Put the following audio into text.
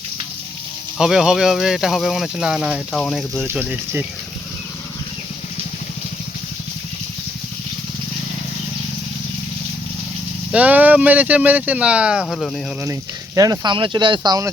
হবে হবে হবে, এটা হবে মনে হচ্ছে। না না, এটা অনেক দূরে চলে এসেছে। এ মেরেছে মেরেছে, না হলো নি, হলো নি। এখানে সামনে চলে আয়, সামনে।